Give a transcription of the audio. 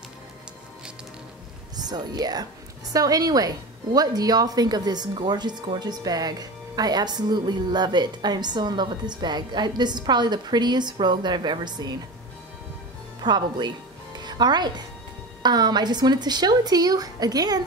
So yeah. So anyway, what do y'all think of this gorgeous, gorgeous bag? I absolutely love it. I am so in love with this bag. This is probably the prettiest Rogue that I've ever seen. Probably. All right. I just wanted to show it to you again.